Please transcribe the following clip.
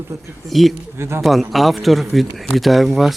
І пан автор, вітаємо вас.